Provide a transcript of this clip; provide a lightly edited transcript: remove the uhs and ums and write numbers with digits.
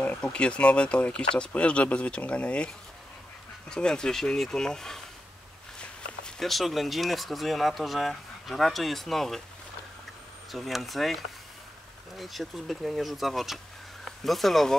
Póki jest nowy, to jakiś czas pojeżdżę bez wyciągania jej. Co więcej o silniku, no. Pierwsze oględziny wskazują na to, że raczej jest nowy. Co więcej, no nic się tu zbytnio nie rzuca w oczy. Docelowo.